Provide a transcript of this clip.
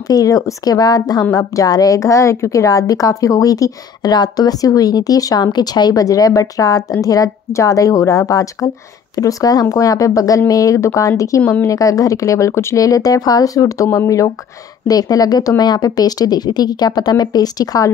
फिर उसके बाद हम अब जा रहे हैं घर, क्योंकि रात भी काफ़ी हो गई थी। रात तो वैसे हुई नहीं थी, शाम के 6 ही बज रहे हैं, बट रात अंधेरा ज़्यादा ही हो रहा है अब आजकल। फिर उसके बाद हमको यहाँ पे बगल में एक दुकान दिखी, मम्मी ने कहा घर के लिए कुछ ले लेते हैं फास्ट फूड, तो मम्मी लोग देखने लगे। तो मैं यहाँ पे पेस्ट्री देख रही थी कि क्या पता मैं पेस्ट्री खा लूँ।